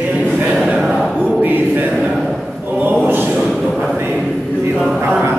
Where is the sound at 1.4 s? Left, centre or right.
Right.